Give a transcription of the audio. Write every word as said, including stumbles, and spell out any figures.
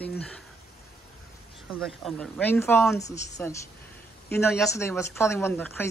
So like on the rainfall and such. You know, yesterday was probably one of the craziest.